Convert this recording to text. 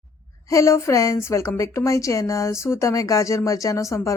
Hello friends, welcome back to my channel. શું તમે ગાજર મરચાંનો સંભારો?